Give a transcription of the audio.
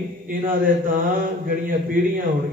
ایہناں دے تاں جیہڑیاں پیڑھیاں ہون۔